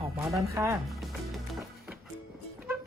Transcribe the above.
ออกมาด้านข้าง